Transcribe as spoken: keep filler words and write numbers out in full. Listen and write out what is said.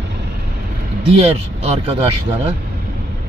Diğer arkadaşlara.